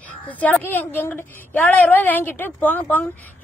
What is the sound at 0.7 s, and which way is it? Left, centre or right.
A woman's voice, left.